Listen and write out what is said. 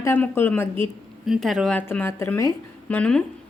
టమాటా ముక్కలు మగ్గిన తర్వాత మాత్రమే మనము.